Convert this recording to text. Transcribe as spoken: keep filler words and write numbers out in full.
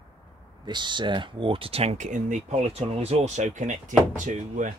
This uh, water tank in the polytunnel is also connected to uh,